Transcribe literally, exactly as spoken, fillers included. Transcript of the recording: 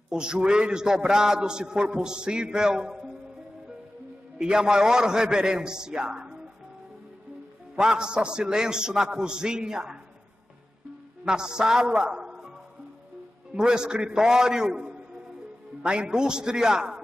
Os joelhos dobrados, se for possível, e a maior reverência. Faça silêncio na cozinha, na sala, no escritório, na indústria.